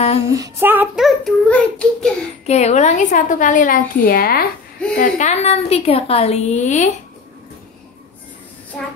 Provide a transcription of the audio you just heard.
1, 2, 3. Oke, ulangi satu kali lagi ya. Ke kanan 3 kali.